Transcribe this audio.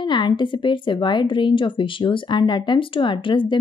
Anticipates a wide range of issues and attempts to address them.